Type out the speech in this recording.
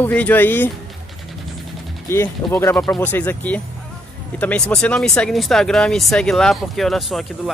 O vídeo aí que eu vou gravar pra vocês aqui. E também, se você não me segue no Instagram, me segue lá, porque olha só aqui do lado.